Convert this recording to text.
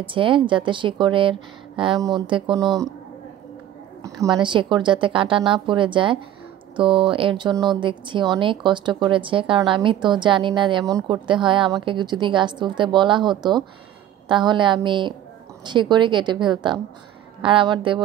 যাতে শিকড়ের মধ্যে কোনো মানে শেকড় যাতে কাটা না পড়ে যায়। তো এর জন্য দেখছি অনেক কষ্ট করেছে, কারণ আমি তো জানি না এমন করতে হয়। আমাকে যদি গাছ তুলতে বলা হতো তাহলে আমি শেকড়ে কেটে ফেলতাম। আর আমার দেবর।